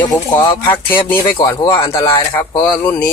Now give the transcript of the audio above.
ดี๋ยวผมขอพักเทปนี้ไปก่อนเพราะว่าอันตรายนะครับ เพราะว่ารุ่นนี้